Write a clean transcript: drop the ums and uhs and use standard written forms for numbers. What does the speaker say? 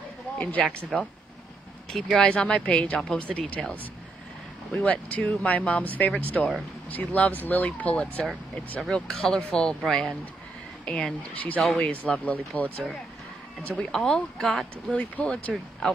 In Jacksonville. Keep your eyes on my page. I'll post the details. We went to my mom's favorite store. She loves Lilly Pulitzer. It's a real colorful brand, and she's always loved Lilly Pulitzer. And so we all got Lilly Pulitzer.